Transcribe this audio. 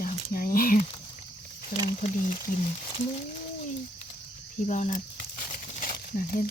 ดอกใหญ่ กำลังพอดีกิน โอ้ย พี่บ่าวนัด น่ะเห็น